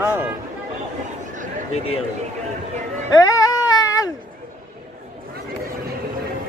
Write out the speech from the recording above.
Oh. Video. Eh!